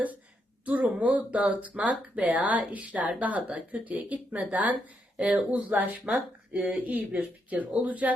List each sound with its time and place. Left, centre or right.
0.6 s speech: right